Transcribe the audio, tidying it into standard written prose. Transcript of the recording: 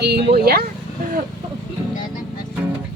Imo ya.